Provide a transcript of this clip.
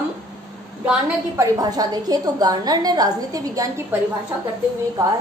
Garner की परिभाषा देखें तो गार्नर ने राजनीति विज्ञान की परिभाषा करते हुए कहा।